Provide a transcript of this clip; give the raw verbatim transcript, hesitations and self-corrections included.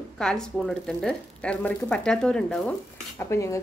കാൽ സ്പൂൺ എടുത്തിട്ടുണ്ട്. ടെർമറിക് പറ്റാത്തവരുണ്ടാവും, അപ്പോൾ ഞങ്ങൾക്ക്.